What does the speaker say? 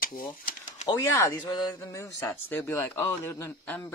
Cool. Oh yeah, these were the move sets. They'd be like, oh, they would learn Ember.